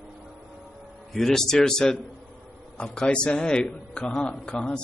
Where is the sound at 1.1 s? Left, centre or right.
Centre.